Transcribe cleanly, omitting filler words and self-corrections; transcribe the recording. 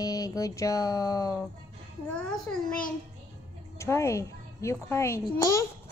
Good job. Try. You crying.